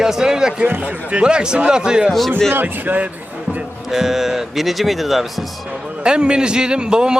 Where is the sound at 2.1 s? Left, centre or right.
Centre.